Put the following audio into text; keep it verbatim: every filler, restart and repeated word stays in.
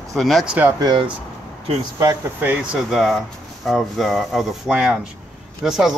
So the next step is to inspect the face of the of the of the flange. This has